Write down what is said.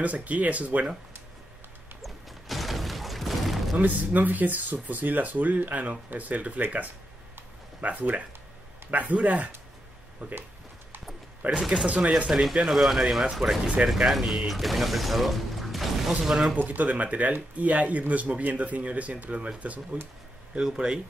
Menos aquí, eso es bueno. No me fijé si su fusil azul. Ah, no, es el rifle de caza. Basura. ¡Basura! Ok. Parece que esta zona ya está limpia, no veo a nadie más por aquí cerca, ni que tenga pensado. Vamos a poner un poquito de material y a irnos moviendo, señores, entre las malditas. Uy, ¿algo por ahí?